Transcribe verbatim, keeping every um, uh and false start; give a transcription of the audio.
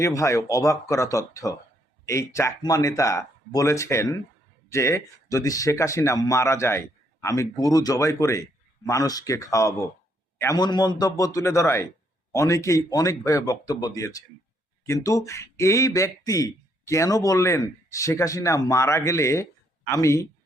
ভাই, অবাক করা তথ্য। এই চাকমা নেতা বলেছেন যে যদি শেখ হাসিনা মারা যায় আমি গরু জবাই করে মানুষকে খাওয়াবো। এমন মন্তব্য তুলে ধরায় অনেকেই অনেকভাবে বক্তব্য দিয়েছেন, কিন্তু এই ব্যক্তি কেন বললেন শেখ হাসিনা মারা গেলে আমি